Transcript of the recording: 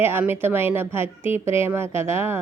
అమితమైన భక్తి, ప్రేమ కదా.